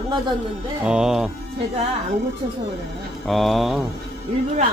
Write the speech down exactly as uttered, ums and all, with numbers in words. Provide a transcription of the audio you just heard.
망가졌는데 어, 제가 안 고쳐서 그래요. 아. 일부러.